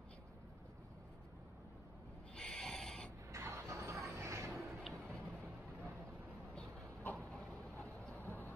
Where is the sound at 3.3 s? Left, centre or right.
Right.